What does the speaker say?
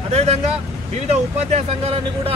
అదేవిధంగా వివిధ ఉపాధ్యాయ సంఘాలన్నీ కూడా.